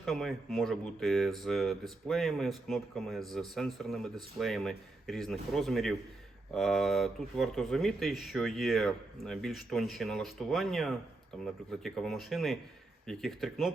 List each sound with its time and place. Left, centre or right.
0.0 s speech: centre